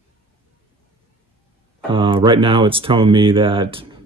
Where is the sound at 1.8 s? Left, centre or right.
Centre.